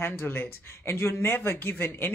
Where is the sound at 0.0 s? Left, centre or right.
Left.